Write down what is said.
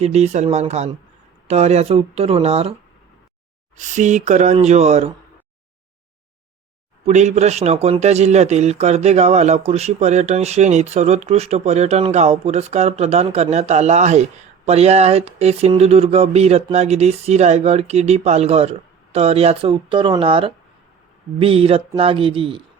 की डी सलमान खान. तर याचं उत्तर होणार सी करण जोहर. पुढील प्रश्न, कोणत्या जिल्ह्यातील कर्दे गावाला कृषी पर्यटन श्रेणीत सर्वोत्कृष्ट पर्यटन गाव पुरस्कार प्रदान करण्यात आला आहे? पर्याय आहेत ए सिंधुदुर्ग, बी रत्नागिरी, सी रायगड की डी पालघर. तर याचं उत्तर होणार बी रत्नागिरी.